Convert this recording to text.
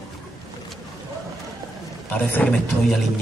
Parece que me estoy alineando.